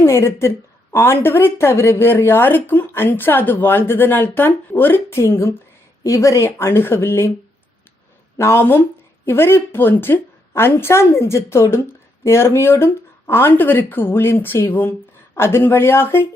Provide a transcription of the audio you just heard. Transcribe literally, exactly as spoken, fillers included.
நேரத்தில் ஆண்டவரை தவிர வேறு யாருக்கும் அஞ்சாது வாழ்ந்ததனால்தான் ஒரு தீங்கும் இவரை அணுகவில்லை. நாமும் இவரை போன்று அஞ்சா நெஞ்சத்தோடும் நேர்மையோடும் ஆண்டவருக்கு ஊழியம் செய்வோம். அதன் வழியாக.